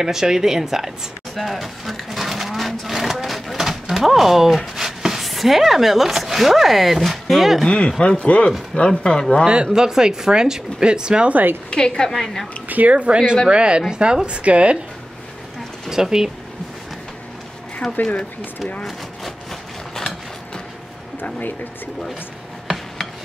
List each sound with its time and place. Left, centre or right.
0.0 s speech: centre
1.3 s vehicle: centre
3.9 s speech: centre
7.6 s speech: left
9.5 s speech: centre
11.7 s speech: left
12.1 s a woman's voice: centre
12.6 s a sound: right
12.9 s a woman's voice: right
15.9 s speech: centre
17.8 s speech: centre
21.2 s speech: left